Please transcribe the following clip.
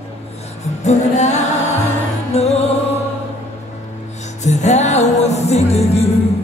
But I know that I will think of you.